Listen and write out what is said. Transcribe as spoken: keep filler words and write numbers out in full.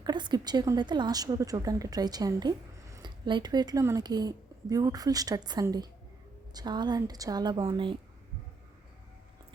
ఇక్కడ స్కిప్ చేయకుండా అయితే లాస్ట్ వరకు చూడడానికి ట్రై చేయండి. లైట్ వెయిట్లో మనకి బ్యూటిఫుల్ స్టడ్స్ అండి. చాలా అంటే చాలా బాగున్నాయి.